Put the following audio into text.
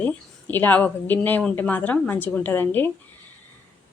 ఇలా ఒక గిన్నె ఉంటే మాత్రం మంచిగా ఉంటుందండి.